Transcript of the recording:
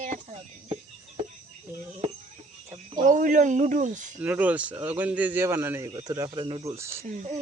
ও হইলো noodles. Noodles ওখান দিয়ে যে বানানি তোরা পরে নুডলস।